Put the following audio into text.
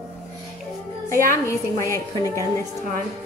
I am using my apron again this time.